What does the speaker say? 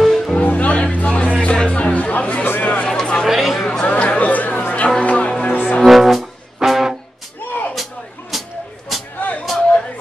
Ready?